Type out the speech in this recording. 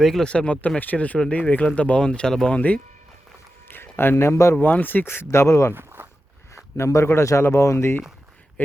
Vehicle ఒకసారి మొత్తం exterior చూడండి. వెహికల్ అంతా బాగుంది, చాలా బాగుంది. And number 1611 number కూడా చాలా బాగుంది.